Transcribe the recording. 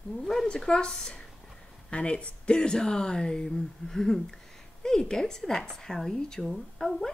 Runs across, and it's dinner time. There you go. So that's how you draw a whale.